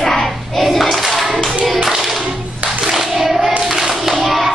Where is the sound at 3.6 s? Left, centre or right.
Centre.